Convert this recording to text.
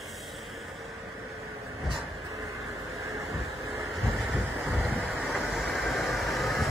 (no speech)